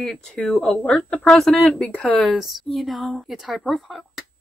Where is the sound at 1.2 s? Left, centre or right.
Centre.